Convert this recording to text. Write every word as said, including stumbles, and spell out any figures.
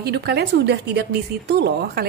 Hidup kalian sudah tidak di situ loh. Kalian.